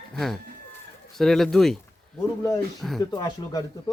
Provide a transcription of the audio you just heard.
হ্যাঁ, সিরিয়ালের 2। গরুগুলা এই শীতে তো আসলো গাড়িতে তো।